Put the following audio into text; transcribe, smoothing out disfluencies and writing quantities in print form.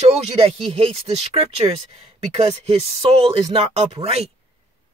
Shows you that he hates the scriptures because his soul is not upright.